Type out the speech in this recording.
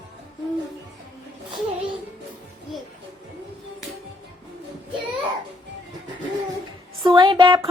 สวยแบบ